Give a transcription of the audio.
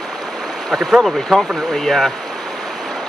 I could probably confidently